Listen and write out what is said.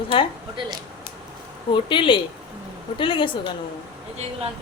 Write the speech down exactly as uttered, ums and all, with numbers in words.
কোথায়? হোটেলে। হোটেলে? হোটেলে গেছো কেন? এই যে এগুলো।